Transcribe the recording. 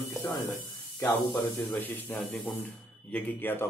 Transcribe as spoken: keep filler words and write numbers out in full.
किससे माना जाता है? क्या आबू पर्वत वशिष्ठ ने अग्निकुंड यज्ञ किया था?